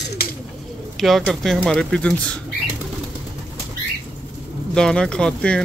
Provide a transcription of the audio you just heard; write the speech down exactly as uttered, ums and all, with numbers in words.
क्या करते हैं हमारे पिजन्स, दाना खाते हैं।